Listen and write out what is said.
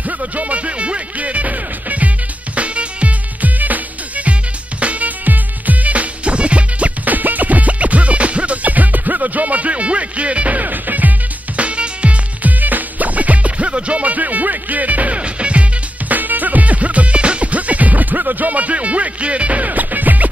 Hear the drummer get wicked. Hear the drummer get wicked. Hear the drummer get wicked. Hear the drummer get wicked.